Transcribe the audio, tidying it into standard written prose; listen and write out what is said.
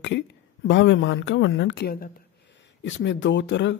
के भव्यमान का वर्णन किया जाता है। इसमें दो तरह।